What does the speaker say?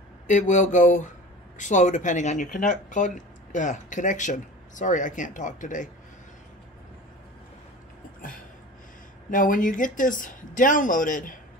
It will go slow depending on your connection. Sorry, I can't talk today. Now, when you get this downloaded,